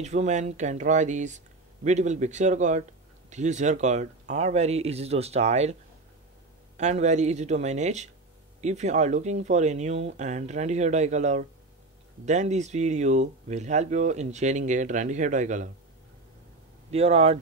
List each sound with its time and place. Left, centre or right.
0.0 s speech: right
6.8 s speech: right
16.9 s speech: right